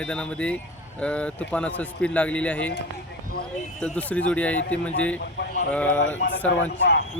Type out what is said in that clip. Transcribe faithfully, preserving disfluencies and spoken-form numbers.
मैदानामध्ये अ, तुफानाचं स्पीड लागलेली आहे. तर दुसरी जोडी आहे ती म्हणजे अ, सर्वांची.